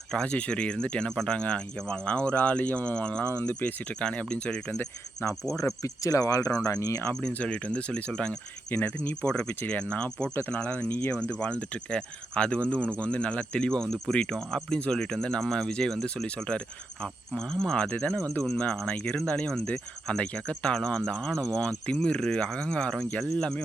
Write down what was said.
ராஜேஸ்வரி இருந்துட்டு என்ன பண்ணுறாங்க, இவன்லாம் ஒரு ஆள், இவன்லாம் வந்து பேசிகிட்டு இருக்கானே அப்படின்னு சொல்லிட்டு வந்து நான் போடுற பிச்சில் வாழ்கிறோம்டா நீ அப்படின்னு சொல்லிட்டு வந்து சொல்கிறாங்க. என்னது நீ போடுற பிச்சைலையா, நான் போட்டதுனால நீயே வந்து வாழ்ந்துட்டுருக்க, அது வந்து உனக்கு வந்து நல்லா தெளிவாக வந்து புரியட்டும் அப்படின்னு சொல்லிட்டு வந்து நம்ம விஜய் வந்து சொல்கிறாரு. ஆமாம் அதுதானே வந்து உண்மை. ஆனால் இருந்தாலே வந்து அந்த எகத்தாளம், அந்த ஆணவம், திமிரு, அகங்காரம் எல்லாமே.